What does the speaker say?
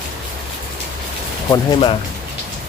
คนให้มา